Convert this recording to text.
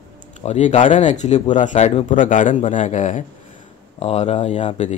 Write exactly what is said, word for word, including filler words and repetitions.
और ये garden actually पूरा साइड में पूरा गार्डन बनाया गया है। और यहाँ पे देखिए।